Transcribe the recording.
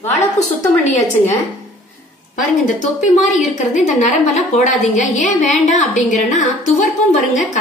வாழைப்பூ சுத்தம் பண்ணியாச்சுங்க. பாருங்க, இந்த தொப்பி மாதிரி இருக்கிறது இந்த நரம்பெல்லாம் போடாதீங்க. ஏன் வேண்டாம் அப்படிங்கிறனா துவர்ப்பும் வருங்க.